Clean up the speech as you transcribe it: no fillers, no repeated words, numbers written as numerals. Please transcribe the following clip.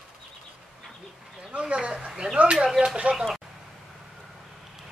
De novia había empezado a trabajar.